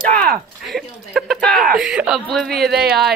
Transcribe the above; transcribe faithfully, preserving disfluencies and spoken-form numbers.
Ah! Ah! Oblivion A I.